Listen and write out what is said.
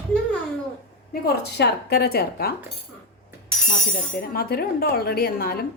ഇനി കുറച്ച് ശർക്കര ചേർക്കാം മധുരത്തിന്. മധുരം ഉണ്ട് ഓൾറെഡി, എന്നാലും.